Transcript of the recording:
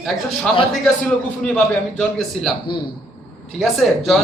একজন সাংবাদিক ছিল গোপনীয় ভাবে, আমি জন গেছিলাম, ঠিক আছে, জন।